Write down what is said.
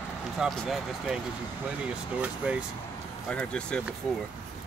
On top of that, this thing gives you plenty of storage space, like I just said before.